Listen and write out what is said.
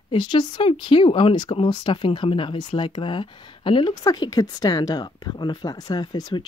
It's just so cute. Oh, and it's got more stuffing coming out of its leg there. And it looks like it could stand up on a flat surface, which